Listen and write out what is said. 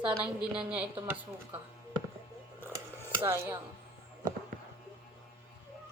Sana hindi na niya ito masuka. Sayang.